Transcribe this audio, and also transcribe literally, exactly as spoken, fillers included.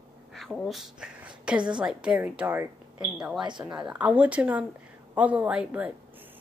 house, 'cause it's like very dark and the lights are not on. I would turn on all the light, but.